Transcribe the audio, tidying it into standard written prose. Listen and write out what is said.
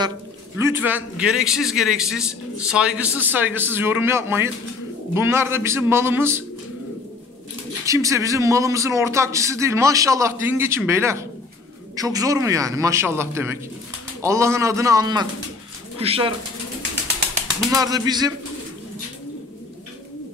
Lütfen gereksiz gereksiz, saygısız saygısız yorum yapmayın. Bunlar da bizim malımız. Kimse bizim malımızın ortakçısı değil. Maşallah deyin geçin beyler. Çok zor mu yani maşallah demek? Allah'ın adını anmak. Kuşlar bunlar da bizim.